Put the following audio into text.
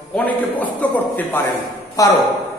অনেকে প্রশ্ন করতে পারো।